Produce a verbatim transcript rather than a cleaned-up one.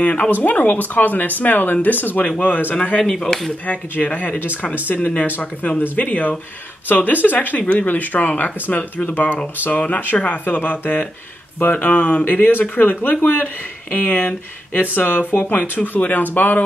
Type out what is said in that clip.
And I was wondering what was causing that smell, and this is what it was. And I hadn't even opened the package yet. I had it just kind of sitting in there so I could film this video. So this is actually really, really strong. I can smell it through the bottle. So I'm not sure how I feel about that. But um, it is acrylic liquid, and it's a four point two fluid ounce bottle.